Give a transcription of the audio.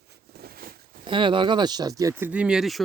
Evet arkadaşlar, getirdiğim yeri şöyle.